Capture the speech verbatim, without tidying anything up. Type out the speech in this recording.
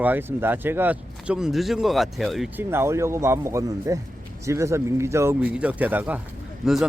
하겠습니다. 제가 좀 늦은 것 같아요. 일찍 나오려고 마음 먹었는데 집에서 민기적 민기적 되다가 늦었.